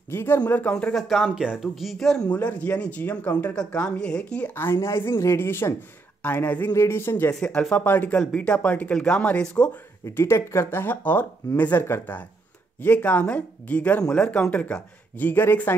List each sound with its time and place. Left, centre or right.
0.1 s speech: left
0.5 s speech: centre
0.9 s speech: centre
2.3 s speech: centre
4.6 s speech: left
7.3 s speech: centre
10.0 s speech: left